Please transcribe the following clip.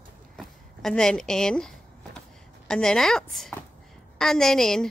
And then in, and then out, and then in.